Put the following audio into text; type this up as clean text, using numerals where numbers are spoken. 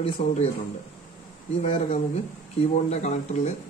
Solder ചെയ്തിട്ടുണ്ട്. ഈ വയറൊക്കെ നമുക്ക് കീബോർഡിന്റെ കണക്ടറിൽ.